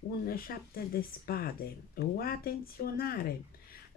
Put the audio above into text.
Un 7 de spade, o atenționare.